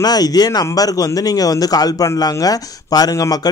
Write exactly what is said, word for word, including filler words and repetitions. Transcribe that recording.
இதே நம்பருக்கு வந்து நீங்கள் வந்து கால் பண்ணலாங்க. பாருங்கள் மக்கள்.